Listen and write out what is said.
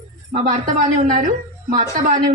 మా భర్త బాగానే ఉన్నారు, మా అత్త బాగానే.